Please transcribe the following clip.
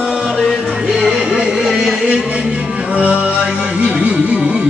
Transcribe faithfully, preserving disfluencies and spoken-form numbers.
れてきたい。